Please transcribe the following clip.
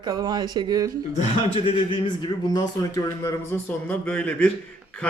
Bakalım Ayşegül. Daha önce de dediğimiz gibi bundan sonraki oyunlarımızın sonuna böyle bir